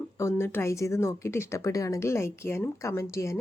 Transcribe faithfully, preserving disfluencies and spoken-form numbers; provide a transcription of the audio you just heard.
ഒന്ന് ട്രൈ ചെയ്ത് നോക്കിയിട്ട് ഇഷ്ടപ്പെടുകയാണെങ്കിൽ ലൈക്ക് ചെയ്യാനും കമൻറ്റ് ചെയ്യാനും.